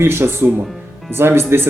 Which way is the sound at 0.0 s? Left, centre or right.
Right.